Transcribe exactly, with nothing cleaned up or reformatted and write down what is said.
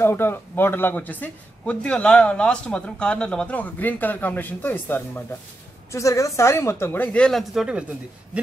Outer border లాగా వచ్చేసి కొద్దిగా లాస్ట్ మాత్రం కార్నర్ లో మాత్రం ఒక green colour combination తో ఇస్తారనమాట. చూసారు కదా, శారీ మొత్తం కూడా ఇదే లెంత్ తోటి వెళ్తుంది.